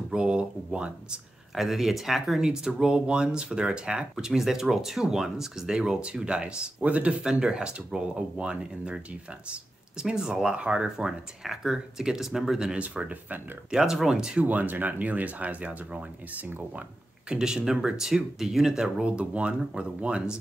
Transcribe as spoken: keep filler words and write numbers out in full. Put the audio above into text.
Roll ones. Either the attacker needs to roll ones for their attack, which means they have to roll two ones because they roll two dice, or the defender has to roll a one in their defense. This means it's a lot harder for an attacker to get dismembered than it is for a defender. The odds of rolling two ones are not nearly as high as the odds of rolling a single one. Condition number two, the unit that rolled the one or the ones.